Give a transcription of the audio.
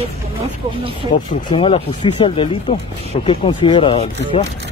Desconozco, no sé. Obstrucción a la justicia, el delito. ¿Por qué considera, licenciada?